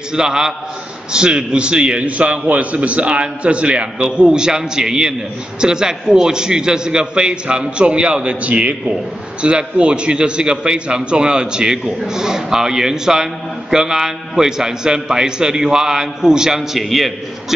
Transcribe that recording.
知道它是不是盐酸或者是不是氨，这是两个互相检验的。这个在过去这是个非常重要的结果，这在过去这是一个非常重要的结果。啊，盐酸跟氨会产生白色氯化铵，互相检验。